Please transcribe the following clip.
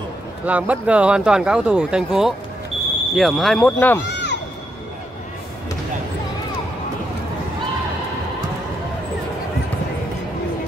Làm bất ngờ hoàn toàn các cầu thủ thành phố. Điểm 21-5.